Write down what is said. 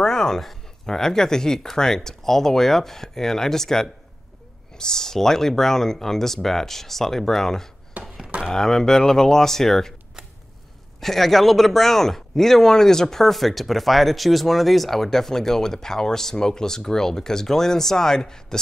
Brown. All right, I've got the heat cranked all the way up, and I just got slightly brown on this batch, slightly brown. I'm a bit of a loss here. Hey, I got a little bit of brown. Neither one of these are perfect, but if I had to choose one of these, I would definitely go with the Power Smokeless Grill because grilling inside, the